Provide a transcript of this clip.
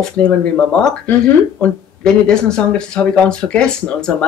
Oft nehmen, wie man mag. Und wenn ich das noch sagen darf, das habe ich ganz vergessen. Unser